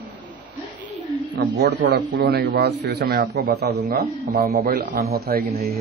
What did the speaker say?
अब बोर्ड थोड़ा कूल होने के बाद फिर से मैं आपको बता दूंगा हमारा मोबाइल ऑन होता है कि नहीं है।